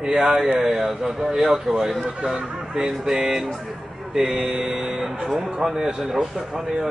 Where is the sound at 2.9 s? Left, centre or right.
Centre.